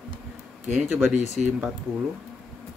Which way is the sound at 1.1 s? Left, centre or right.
Centre.